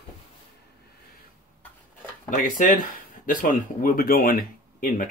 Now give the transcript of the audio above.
Like I said, this one will be going in my